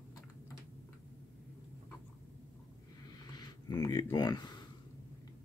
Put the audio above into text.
And get going.